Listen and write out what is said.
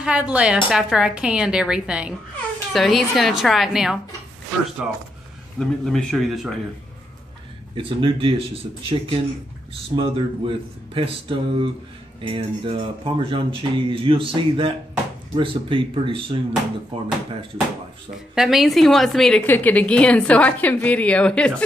Had left after I canned everything. So he's going to try it now. First off, let me show you this right here. It's a new dish. It's a chicken smothered with pesto and Parmesan cheese. You'll see that recipe pretty soon on the Farming Pastor's Wife. So that means he wants me to cook it again so I can video it.